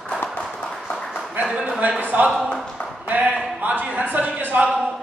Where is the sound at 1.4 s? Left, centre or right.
Right.